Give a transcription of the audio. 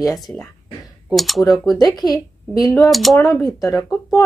ଆସିଲା। କୁକୁରକୁ ଦେଖି ବିଲୁଆ ବଣ ଭିତରକୁ।